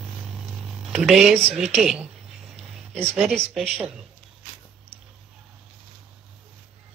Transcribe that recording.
Today's meeting is very special.